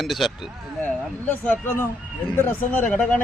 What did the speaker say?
Shirt. പിന്നെ നല്ല ഷർട്ടൊന്നും എന്ത് രസം. കേട്ടോ.